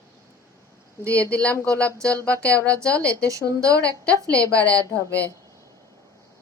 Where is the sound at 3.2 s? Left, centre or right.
Right.